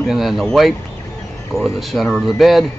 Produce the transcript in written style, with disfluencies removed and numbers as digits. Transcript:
And then the wipe, go to the center of the bed.